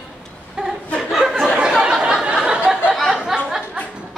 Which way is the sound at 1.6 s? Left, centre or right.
Centre.